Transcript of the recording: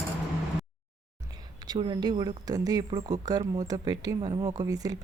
చూడండి, ఉడుకుతుంది. ఇప్పుడు కుక్కర్ మూత పెట్టి మనము ఒక విజిల్.